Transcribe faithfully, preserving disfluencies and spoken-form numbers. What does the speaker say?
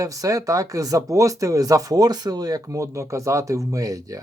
все так запостили, зафорсили, як модно казати, в медіа.